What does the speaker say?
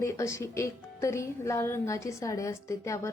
अशी एक तरी लाल रंगाची साडी असते, त्यावर.